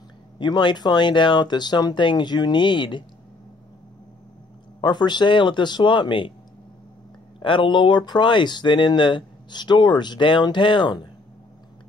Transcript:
You might find out that some things you need are for sale at the swap meet at a lower price than in the stores downtown.